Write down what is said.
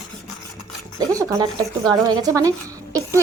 দেখেছো কালারটা একটু গাঢ় হয়ে গেছে, মানে একটু।